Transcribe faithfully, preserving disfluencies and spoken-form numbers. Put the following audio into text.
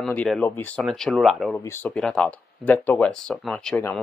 Dire l'ho visto nel cellulare o l'ho visto piratato. Detto questo, noi ci vediamo.